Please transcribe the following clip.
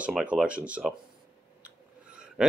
of my collection. So.